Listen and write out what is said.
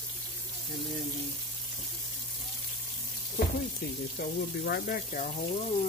And then the complete season. So we'll be right back, y'all. Hold on.